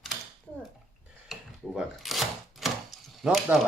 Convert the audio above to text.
Uwaga. No, dawaj.